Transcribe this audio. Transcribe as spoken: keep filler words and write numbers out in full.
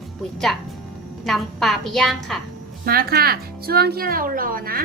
ปุ๋ยจะ นำปลาไปย่างค่ะ มาค่ะ ช่วงที่เรารอนะ